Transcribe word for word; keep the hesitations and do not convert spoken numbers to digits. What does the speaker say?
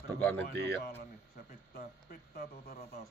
Kattokaa, niin tiedä. Päällä, niin se pitää, pitää tuota.